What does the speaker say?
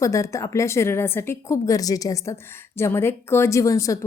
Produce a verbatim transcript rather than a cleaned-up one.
पदार्थ आपल्या शरीरासाठी खूप गरजेचे असतात, ज्यामध्ये क जीवनसत्व.